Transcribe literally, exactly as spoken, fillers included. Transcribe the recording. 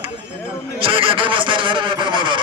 షేక్ ఎడ్ల మస్తాన్ గారు, వేపల మాదారం.